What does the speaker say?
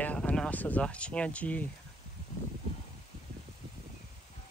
As nossas hortinhas de.